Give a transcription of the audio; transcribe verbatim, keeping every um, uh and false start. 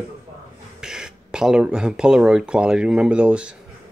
Polar-, Polaroid quality. Remember those?